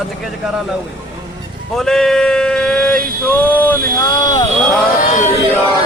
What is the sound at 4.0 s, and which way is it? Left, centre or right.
Speech, centre.